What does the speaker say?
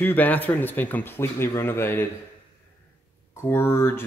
Two bathroom that's been completely renovated. Gorgeous.